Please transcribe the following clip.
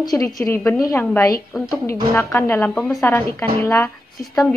Ciri-ciri benih yang baik untuk digunakan dalam pembesaran ikan nila sistem.